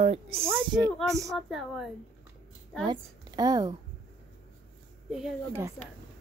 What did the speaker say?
Why'd you unpop that one? What? Oh. You can't go past that.